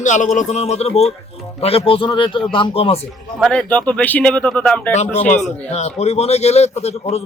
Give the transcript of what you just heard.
আলাপ আলোচনার মাধ্যমে বহুত তাকে পৌঁছানোর রেট দাম কম আছে। মানে যত বেশি নেবে তত দামটা একটু সেই দাম কম আছে। অনুযায়ী। হ্যাঁ, পরিবহনে গেলে তাতে একটু খরচ।